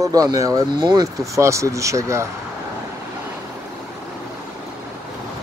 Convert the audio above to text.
Rodoanel, é muito fácil de chegar.